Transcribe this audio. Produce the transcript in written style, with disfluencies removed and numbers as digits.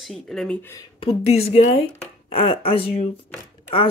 See, let me put this guy as